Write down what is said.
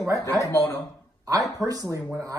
Right? The kimono. I personally, when